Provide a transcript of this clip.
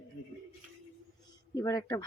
এবার একটা।